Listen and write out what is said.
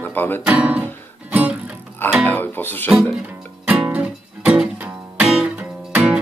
Na pamet. A evo i poslušajte.